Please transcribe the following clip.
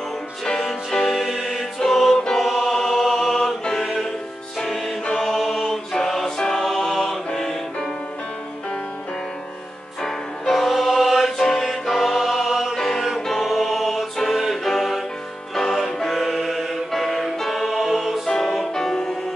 荆棘做旷野，西农加上林路。主爱极大怜我罪人，甘愿为我受苦。